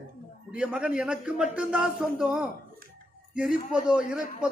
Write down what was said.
உடைய மகன் எனக்கு மட்டும்தான் சொந்தம். எரிப்பதோ இறைப்பதோ.